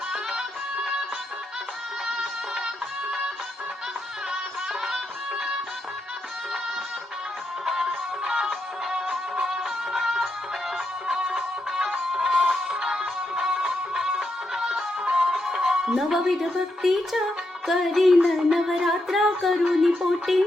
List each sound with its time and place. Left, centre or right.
0.1 s music: centre
2.0 s music: centre
7.6 s music: centre
11.3 s music: centre
15.0 s music: right
15.3 s music: centre
16.0 s a woman's voice: centre